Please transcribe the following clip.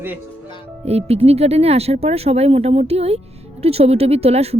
এই পিকনিক গার্ডেনে আসার পরে সবাই মোটামুটি ওই একটু ছবি টবি তোলা শুরু।